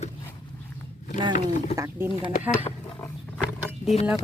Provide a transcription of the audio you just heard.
นั่งตักดินกันนะคะ ดินแล้ว